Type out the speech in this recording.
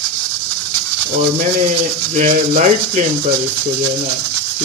और मैंने जो है लाइट फ्लेम पर इसको जो है ना।